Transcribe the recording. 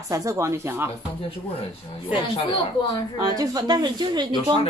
散色光就行啊。放电视柜上也行，有纱帘。光是啊，就是，但是就是你光。